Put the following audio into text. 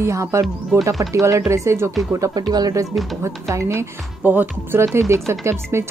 यहाँ पर गोटा पट्टी वाला ड्रेस है, जो कि गोटा पट्टी वाला ड्रेस भी बहुत फाइन है, बहुत खूबसूरत है। देख सकते हैं आप इसमें।